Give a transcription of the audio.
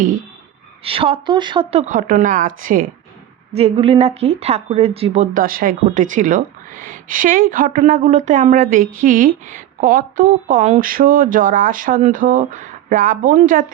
শত শত ঘটনা আছে যেগুলি নাকি ঠাকুরের জীবদ্দশায় ঘটেছিল। সেই ঘটনাগুলোতে আমরা দেখি কত কংস, জরাসন্ধ, রাবণ জাতীয়।